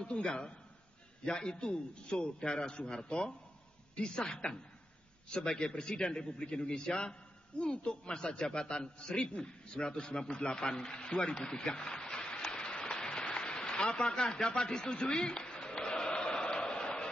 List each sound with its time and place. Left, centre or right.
0.0 s a man's voice: left
12.5 s applause: left
13.4 s a man's voice: left
15.6 s a sound: left